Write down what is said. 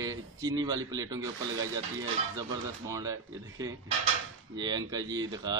चीनी वाली प्लेटों के ऊपर लगाई जाती है। ज़बरदस्त बॉन्ड है। ये देखें, ये अंकल जी दिखा।